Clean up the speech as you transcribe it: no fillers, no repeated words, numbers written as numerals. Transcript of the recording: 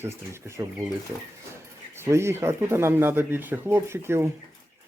Сестрички, щоб були то своїх. А тут нам треба більше хлопчиків.